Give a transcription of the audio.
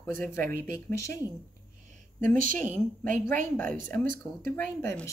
Was a very big machine. The machine made rainbows and was called the Rainbow Machine.